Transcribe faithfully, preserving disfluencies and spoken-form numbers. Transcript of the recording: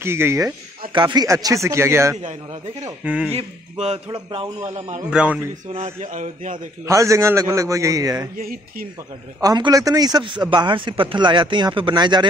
की गई है, काफी अच्छे से किया गया है। डिजाइन हो रहा है, देख रहे हो? ये थोड़ा ब्राउन वाला मार्बल, ब्राउन भी। विश्वनाथ या अयोध्या देख लो, हर जगह लगभग लगभग यही है, यही थीम पकड़ रहे हैं। और हमको लगता है ना ये सब बाहर से पत्थर लाए जाते हैं, यहाँ पे बनाए जा रहे हैं।